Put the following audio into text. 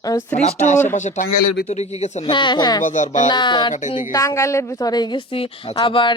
শ্রীস্টোর। আশেপাশে টাঙ্গাইলের ভিতরে কি গেছেন নাকি কক্সবাজার বা না, কুয়াকাটা এদিকে গেছেন? টাঙ্গাইলের ভিতরে গেছি। আবার।